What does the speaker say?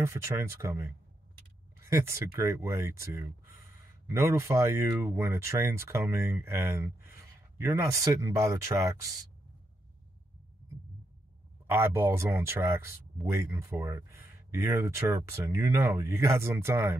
If a train's coming, it's a great way to notify you when a train's coming and you're not sitting by the tracks, eyeballs on tracks, waiting for it. You hear the chirps and you know you got some time.